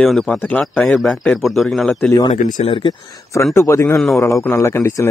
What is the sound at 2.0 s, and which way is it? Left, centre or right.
Speech, left.